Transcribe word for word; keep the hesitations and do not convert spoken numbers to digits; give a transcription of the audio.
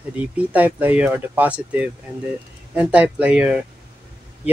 the P-type layer or the positive and the N-type layer.